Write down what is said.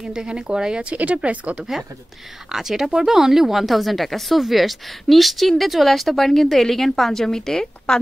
কিন্তু এখানে করাই আছে। এটার প্রাইস কত ভাইয়া? আচ্ছা, এটা পড়বে অনলি 1000 টাকা। সো ভিউয়ার্স, নিশ্চিন্তে চলে আসতে পারেন কিন্তু এলিগেন্ট পাঞ্জাবিতে।